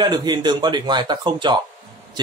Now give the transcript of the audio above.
Ra được hiện tượng qua điện ngoài ta không chọn.